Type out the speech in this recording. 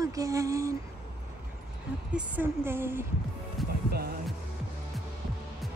Again. Happy Sunday. Bye bye.